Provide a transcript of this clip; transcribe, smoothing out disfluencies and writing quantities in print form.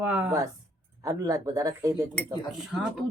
বাস, আলু লাগবে, যারা খেয়ে দেখবে তখন। ছাতু।